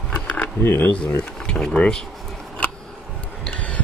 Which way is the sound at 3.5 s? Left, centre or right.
Left.